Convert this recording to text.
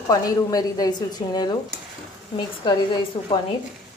પનીર ઉમેરી દઈશું છીણેલું, મિક્સ કરી દઈશું પનીર.